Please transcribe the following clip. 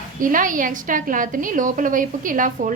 ఇలా ఈ ఎక్స్ట్రా క్లాత్ని లోపల వైపుకి ఇలా ఫోల్డ్.